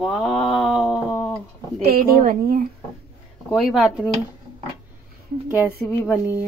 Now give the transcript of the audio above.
वाह, टेढ़ी बनी है। कोई बात नहीं, कैसी भी बनी है।